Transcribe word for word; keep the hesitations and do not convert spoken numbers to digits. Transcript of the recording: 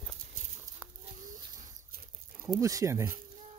拳やね。